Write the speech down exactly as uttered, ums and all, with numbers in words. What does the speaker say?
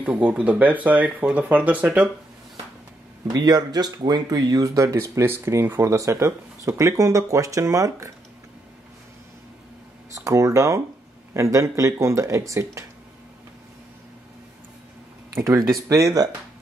To go to the website for the further setup. We are just going to use the display screen for the setup. So click on the question mark, scroll down and then click on the exit. It will display the